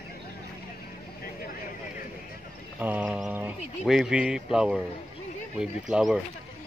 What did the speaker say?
Wavy flower. Wavy flower.